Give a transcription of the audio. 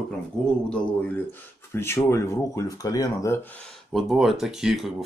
Прям в голову дало, или в плечо, или в руку, или в колено, да. Вот бывают такие, как бы,